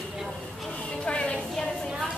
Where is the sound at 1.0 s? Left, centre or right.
Centre.